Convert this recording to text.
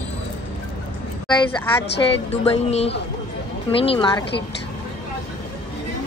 Guys, આ છે દુબઈની mini market.